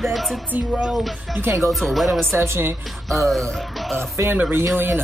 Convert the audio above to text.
That Tootsie Roll. You can't go to a wedding reception, a family reunion,